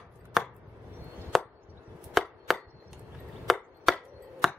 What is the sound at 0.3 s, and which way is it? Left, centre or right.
Chopping, centre.